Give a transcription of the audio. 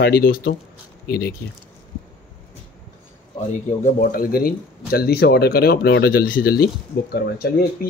साड़ी दोस्तों, ये देखिए। और एक ये हो गया बॉटल ग्रीन। जल्दी से ऑर्डर करें, अपना ऑर्डर जल्दी से जल्दी बुक करवाएं। चलिए एक पीस।